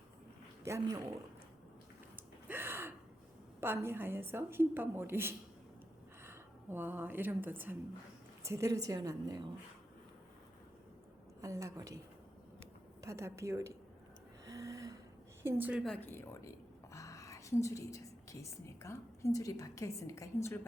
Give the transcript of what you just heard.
뺨이 하얘서 흰밤오리. 와, 이름도 참 제대로 지어놨네요. 알락오리, 바다 비오리, 흰줄박이 오리. 와, 흰줄이 이렇게 있으니까, 흰줄이 박혀 있으니까 흰줄박이.